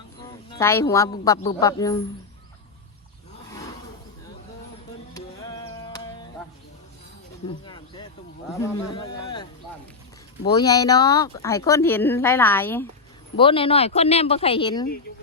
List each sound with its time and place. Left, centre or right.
0.2 s a woman's voice: centre
5.1 s music: centre
7.4 s cricket: centre
8.6 s speech: centre